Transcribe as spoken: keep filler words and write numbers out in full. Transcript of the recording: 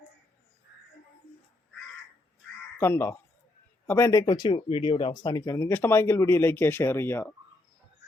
കണ്ടോ? അപ്പോൾ എന്റെ കൊച്ചു വീഡിയോ ഇവിടെ അവസാനിക്കുകയാണ്. നിങ്ങൾക്ക് ഇഷ്ടമായെങ്കിൽ വീഡിയോ ലൈക്ക് ചെയ്യുക, ഷെയർ ചെയ്യുക.